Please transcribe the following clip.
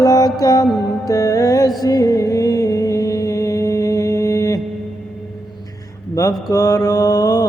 কান্তেছি, মাফ করো।